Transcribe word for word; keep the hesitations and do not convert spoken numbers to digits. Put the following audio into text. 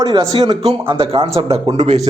ரசிகனுக்கும் அந்த கான்செப்டை கொண்டு போய்.